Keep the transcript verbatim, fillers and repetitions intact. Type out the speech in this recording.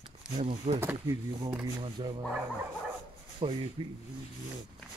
Eh, ma questo qui di buon chi mangiava, poi qui.